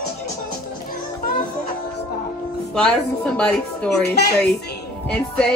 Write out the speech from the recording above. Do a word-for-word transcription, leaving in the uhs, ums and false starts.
Slide from somebody's story and say and say.